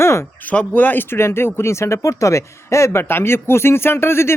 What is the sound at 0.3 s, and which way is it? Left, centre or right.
Speech, left.